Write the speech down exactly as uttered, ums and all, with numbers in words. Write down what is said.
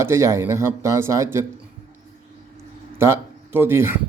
จะใหญ่นะครับ ตาซ้ายจะ ตาโทษที